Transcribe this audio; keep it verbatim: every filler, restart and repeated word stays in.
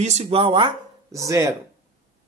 Isso igual a zero.